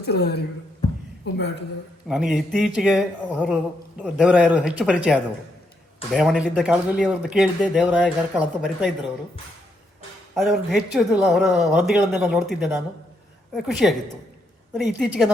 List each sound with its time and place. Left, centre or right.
0.0 s speech: left
2.0 s speech: centre
10.3 s speech: centre